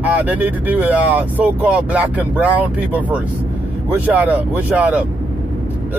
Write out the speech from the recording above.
They need to deal with so-called black and brown people first, which are the